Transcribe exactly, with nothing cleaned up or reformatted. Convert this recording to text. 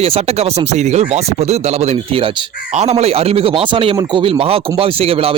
சட்டக்கவசம் செய்திகள் வாசிப்பது தளபதி நித்யராஜ். ஆனைமலை அருள்மிகு மாசாணியம்மன் கோவில் மகா கும்பாபிஷேக விழாவை.